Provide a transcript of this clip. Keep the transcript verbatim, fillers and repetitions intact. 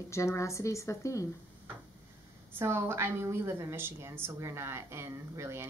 Generosity is the theme. So, I mean, we live in Michigan, so we're not in really any.